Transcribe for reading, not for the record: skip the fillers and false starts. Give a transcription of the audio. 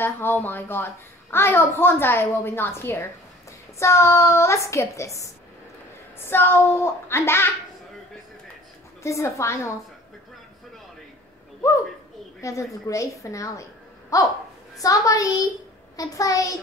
Oh my god. I hope Hondai will be not here. So let's skip this. So I'm back. This is the final. Woo! That is the great finale. Oh, somebody had played.